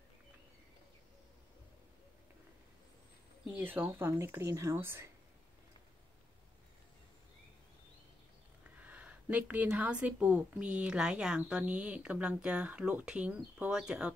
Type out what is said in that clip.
มีอยู่สองฝั่งใน greenhouse ใน greenhouse ที่ปลูกมีหลายอย่างตอนนี้กำลังจะโละทิ้ง เพราะว่าจะเอา